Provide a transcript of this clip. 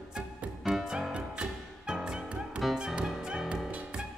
(no speech)